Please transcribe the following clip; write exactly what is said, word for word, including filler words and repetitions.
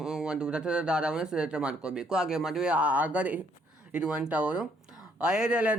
ಒಂದು ವ್ರತದ ದಾರವನ್ನು ಸಿದ್ಧತೆ ಮಾಡ್ಕೋಬೇಕು. ಹಾಗೆ ಮದುವೆ ಆಗದೆ ಇರುವಂಥವರು ಐದೆಲೆ.